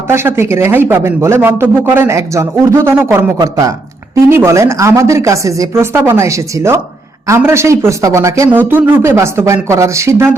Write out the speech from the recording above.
হতাশা থেকে রেহাই পাবেন বলে মন্তব্য করেন একজন ঊর্ধ্বতন কর্মকর্তা। তিনি বলেন, আমাদের কাছে যে প্রস্তাবনা এসেছিল, আমরা সেই প্রস্তাবনাকে নতুন রূপে বাস্তবায়ন করার সিদ্ধান্ত।